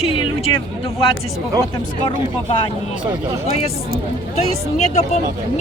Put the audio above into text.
Ludzie do władzy z powrotem skorumpowani. To jest nie do